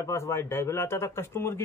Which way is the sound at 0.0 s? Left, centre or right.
Centre.